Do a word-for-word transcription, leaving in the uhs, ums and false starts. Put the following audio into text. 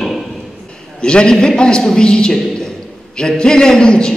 Jeżeli wy Państwo widzicie tutaj, że tyle ludzi